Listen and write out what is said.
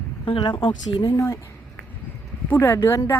มันก่ำลังออกจี๋น้อยๆ ปู๊นเดือนด